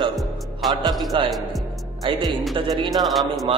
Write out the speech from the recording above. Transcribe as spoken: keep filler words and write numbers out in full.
Hot topic అయింది. అయితే ఇంత జరిగినా ఆమె.